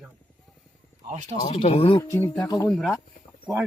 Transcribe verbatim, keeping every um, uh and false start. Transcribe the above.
আওয়াজটা ভয়ানক জিনিস দেখো বন্ধুরা।